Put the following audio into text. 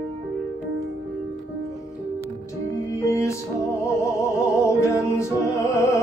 Dies Augen.